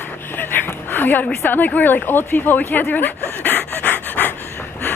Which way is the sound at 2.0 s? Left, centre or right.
Left.